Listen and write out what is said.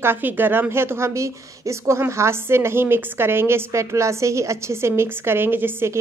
काफ़ी गर्म है तो हम भी इसको हम हाथ से नहीं मिक्स करेंगे, स्पैटुला से ही अच्छे से मिक्स करेंगे, जिससे कि